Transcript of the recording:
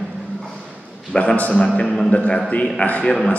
Bahkan semakin mendekati akhir masa.